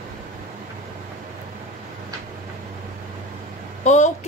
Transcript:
Ok.